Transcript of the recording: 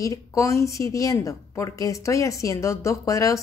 Ir coincidiendo porque estoy haciendo dos cuadrados.